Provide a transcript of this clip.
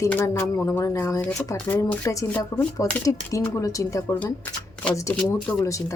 তিনবার নাম মনে মনে নেওয়া হয়ে গেছে। পার্টনারের মুখটাই চিন্তা করবেন, পজিটিভ দিনগুলো চিন্তা করবেন, পজিটিভ মুহূর্তগুলো চিন্তা।